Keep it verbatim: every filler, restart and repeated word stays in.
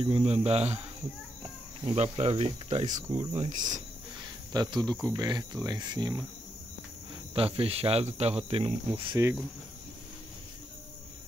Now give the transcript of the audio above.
Segundo andar, não dá pra ver que tá escuro, mas tá tudo coberto lá em cima. Tá fechado, tava tendo morcego.